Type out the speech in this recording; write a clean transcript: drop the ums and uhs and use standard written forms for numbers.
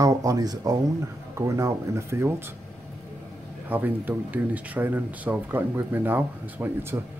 Out on his own, going out in the field, doing his training. So I've got him with me now. I just want you to